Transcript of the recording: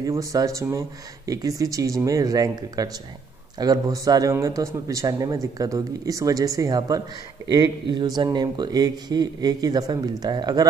कि वो सर्च में या किसी चीज़ में रैंक कर जाए। अगर बहुत सारे होंगे तो उसमें पहचानने में दिक्कत होगी। इस वजह से यहाँ पर एक यूज़र नेम को एक ही दफ़ा मिलता है। अगर।